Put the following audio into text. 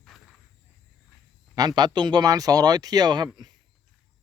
งานป๋าตุงประมาณ200เที่ยวครับ